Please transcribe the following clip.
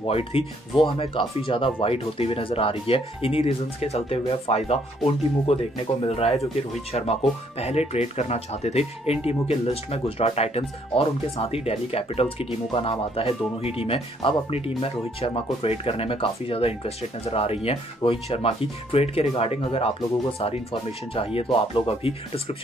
Wide थी वो हमें काफी ज्यादा वाइड होती हुई नजर आ रही है। इन्हीं रीजंस के चलते हुए फायदा उन टीमों को देखने को मिल रहा है जो कि रोहित शर्मा को पहले ट्रेड करना चाहते थे। इन टीमों के लिस्ट में गुजरात टाइटंस और उनके साथ ही दिल्ली कैपिटल्स की टीमों का नाम आता है। दोनों ही टीमें अब अपनी टीम में रोहित शर्मा को ट्रेड करने में काफी ज्यादा इंटरेस्टेड नजर आ रही हैं। रोहित शर्मा की ट्रेड के रिगार्डिंग अगर आप लोगों को सारी इन्फॉर्मेशन चाहिए तो आप लोग अभी डिस्क्रिप्शन